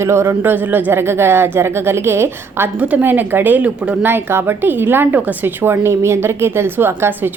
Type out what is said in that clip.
2 రోజుల్లో జరగగలిగే అద్భుతమైన గడేలు ఇప్పుడు ఉన్నాయి. కాబట్టి ఇలాంటి ఒక స్విచ్ బోర్డ్ని మీ అందరికీ తెలుసు, అక్క స్విచ్.